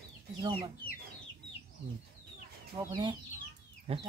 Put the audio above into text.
ຊິລົງບໍ່? ບອກເພິ່ນແດ່. ຮະ?